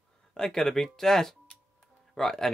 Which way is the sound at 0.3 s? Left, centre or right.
Centre.